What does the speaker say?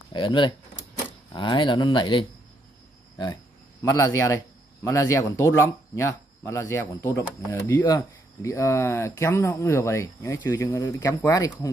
Đấy, ấn vào đây. Đấy là nó nảy lên. Đây, mắt laser đây, mắt laser còn tốt lắm nhá, mắt laser còn tốt lắm. Đĩa kém nó cũng đưa vào đây nhá, trừ chừng kém quá thì không.